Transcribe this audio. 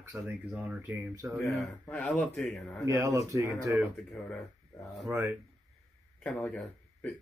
I think, is on her team. So yeah, I love Tegan. Yeah, I love Tegan too. About Dakota. Right. Kind of like a bit.